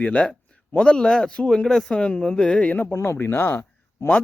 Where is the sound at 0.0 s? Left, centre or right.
Left.